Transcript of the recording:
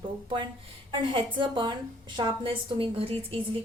पण ह्याचं पण शार्पनेस तुम्ही घरीच इझिली.